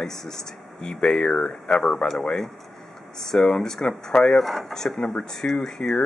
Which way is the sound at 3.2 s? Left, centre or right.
Centre.